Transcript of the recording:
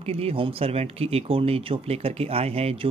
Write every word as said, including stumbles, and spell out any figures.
के लिए home servant की एक और नई जॉब लेकर के आए हैं, जो।